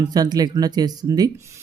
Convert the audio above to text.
మనశ్శాంతి లేకుండా చేస్తుంది.